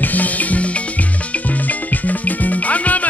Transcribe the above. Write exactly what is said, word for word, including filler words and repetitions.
Anụ.